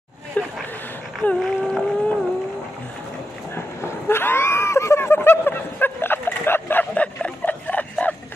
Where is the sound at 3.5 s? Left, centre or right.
Left.